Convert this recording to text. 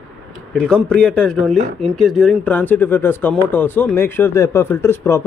It will come pre-attached only. In case during transit if it has come out also, make sure the HEPA filter is properly.